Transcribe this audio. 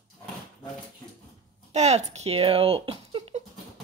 That's cute. That's cute.